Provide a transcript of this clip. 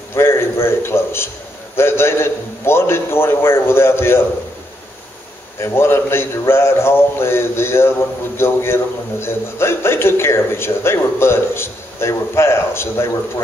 Very, very close. They didn't, one didn't go anywhere without the other one. And one of them needed to ride home, the other one would go get them, and they took care of each other. They were buddies. They were pals, and they were friends.